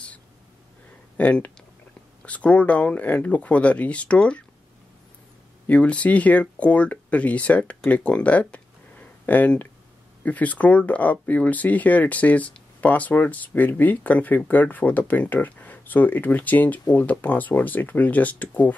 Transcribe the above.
And scroll down and look for the restore. You will see here cold reset, click on that, and if you scroll up you will see here it says passwords will be configured for the printer. So it will change all the passwords. It will just go.